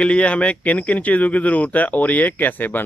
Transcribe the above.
के लिए हमें किन किन चीज़ों की ज़रूरत है और ये कैसे बन।